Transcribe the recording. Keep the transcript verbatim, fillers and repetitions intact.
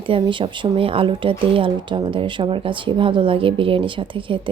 আমি সবসময় আলুটা দিই, আলুটা আমাদের সবার কাছেই ভালো লাগে বিরিয়ানির সাথে খেতে।